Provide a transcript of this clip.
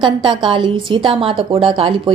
లంకంతా కాలి సీతామాత కూడా కాలిపోయి.